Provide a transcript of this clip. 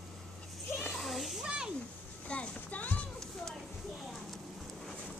Tail, right! The dinosaur tail.